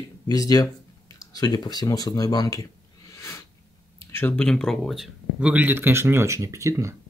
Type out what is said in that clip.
Везде, судя по всему, с одной банки. Сейчас будем пробовать. Выглядит, конечно, не очень аппетитно.